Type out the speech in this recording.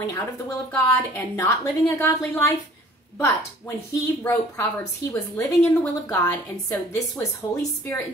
Out of the will of God and not living a godly life. But when he wrote Proverbs, he was living in the will of God. And so this was Holy Spirit.